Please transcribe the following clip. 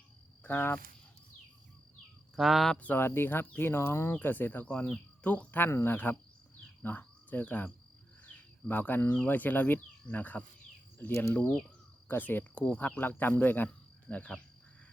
ครับ ครับ สวัสดีครับพี่น้องเกษตรกรทุกท่านนะครับ เนาะเจอกับ บ่าวกันวชิรวิทย์นะครับ เรียนรู้เกษตรครูพักรักจำด้วยกันนะครับ